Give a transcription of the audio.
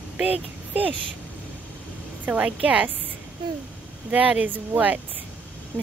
Big fish. So I guess that is what